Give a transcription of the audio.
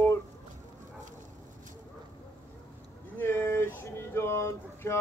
인예 신이전 국회.